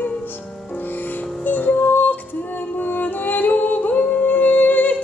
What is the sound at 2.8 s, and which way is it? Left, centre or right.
Singing, left.